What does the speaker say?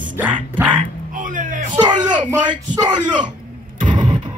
Scat Pack. Start it up, Mike. Start it up.